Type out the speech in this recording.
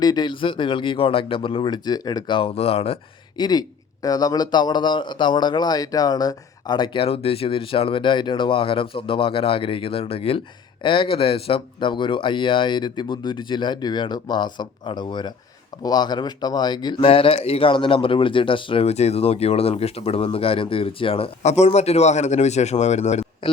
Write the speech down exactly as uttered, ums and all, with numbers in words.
Details നിങ്ങൾക്ക് ഈ contact നമ്പറിൽ വിളിച്ച് എടുക്കാവുന്നതാണ്. ഇനി നമ്മൾ തവണ തവണകളായിട്ടാണ് അടയ്ക്കാൻ ഉദ്ദേശിക്കുന്നത്, ഇൻസ്റ്റാൾമെന്റ് ആയിട്ടാണ് വാഹനം സ്വന്തമാക്കാൻ ആഗ്രഹിക്കുന്നുണ്ടെങ്കിൽ ഏകദേശം നമുക്കൊരു അയ്യായിരത്തി മുന്നൂറ്റി ചില രൂപയാണ് മാസം അടവ് വരാം. അപ്പോൾ വാഹനം ഇഷ്ടമായെങ്കിൽ നേരെ ഈ കാണുന്ന നമ്പറിൽ വിളിച്ച് ടെസ്റ്റ് ഡ്രൈവ് ചെയ്ത് നോക്കിയോളൂ, നിങ്ങൾക്ക് ഇഷ്ടപ്പെടുമെന്ന കാര്യം തീർച്ചയാണ്. അപ്പോൾ മറ്റൊരു വാഹനത്തിന് വിശേഷമായി വരുന്ന.